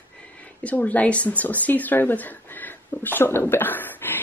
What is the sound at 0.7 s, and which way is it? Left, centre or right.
Speech, left.